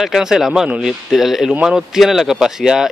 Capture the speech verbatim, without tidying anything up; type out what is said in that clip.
Alcance de la mano, el, el humano tiene la capacidad.